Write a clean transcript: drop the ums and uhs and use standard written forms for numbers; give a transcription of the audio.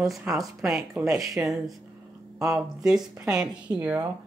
Houseplant collections of this plant here.